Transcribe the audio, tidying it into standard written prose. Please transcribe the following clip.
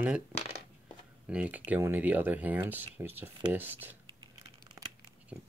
It. And then you could go into the other hands. Here's the fist. You can